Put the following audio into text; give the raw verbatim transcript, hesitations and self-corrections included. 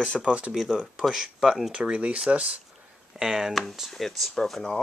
There's supposed to be the push button to release this, and it's broken off.